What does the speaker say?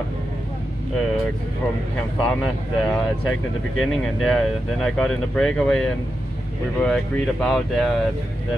From Kern Pharma, they attacked in the beginning, and then I got in the breakaway, and we were agreed about there that.